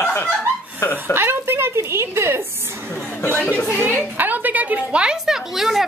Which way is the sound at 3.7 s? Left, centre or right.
Right.